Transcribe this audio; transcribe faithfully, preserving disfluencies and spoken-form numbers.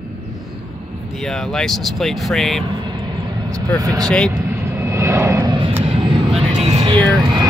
The uh, license plate frame is perfect shape. Underneath here,